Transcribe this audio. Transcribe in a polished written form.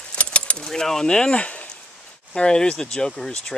Every now and then. All right, here's the joker who's